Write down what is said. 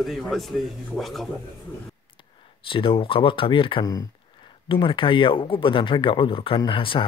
Waxay isleeyihiin wax qabo. Sida uu qabo khabiirkan, dumarka ayaa ugu badan ragga cudurkan, hase.